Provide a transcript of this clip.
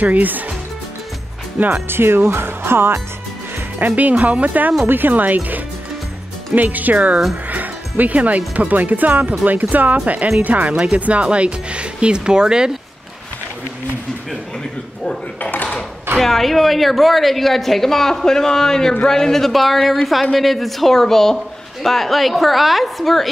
He's not too hot. And being home with them, we can like make sure we can like put blankets on, put blankets off at any time. Like it's not like he's boarded. What do you mean when he was boarded? Yeah, even when you're boarded, you gotta take them off, put them on, you're running to the barn every 5 minutes. It's horrible. But like for us, we're